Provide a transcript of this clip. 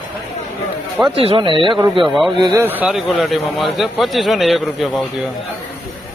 2501 રૂપિયા ભાવ થયો છે. સારી ક્વોલિટીમાં માલ છે. 2501 રૂપિયા ભાવ થયો.